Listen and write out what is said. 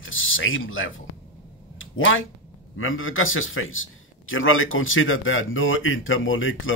The same level. Why? Remember the gaseous phase. Generally considered there are no intermolecular